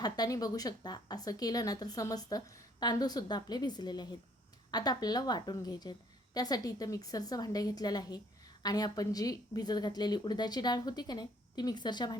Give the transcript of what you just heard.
हाताने बघू शकता, असं केलं ना तर समजतं तांदूळसुद्धा आपले भिजलेले आहेत. आता आपल्याला वाटून घ्यायचे आहेत. त्यासाठी इथं मिक्सरचं भांडं घेतलेलं आहे आणि आपण जी भिजत घातलेली उडदाची डाळ होती का नाही, ती मिक्सरच्या भांड्यात.